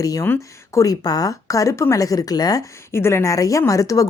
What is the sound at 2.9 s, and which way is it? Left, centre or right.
Speech, left.